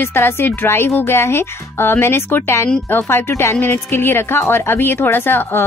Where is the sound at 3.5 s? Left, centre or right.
Left.